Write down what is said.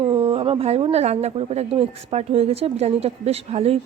আমার ভাই বোন না রান্না করে করে একদম এক্সপার্ট হয়ে গেছে, বিরিয়ানিটা বেশ ভালোই।